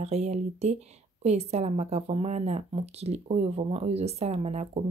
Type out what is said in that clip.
Réalité oyo esalamaka vraiment na mokili oyo, vraiment oyo ezosalama na.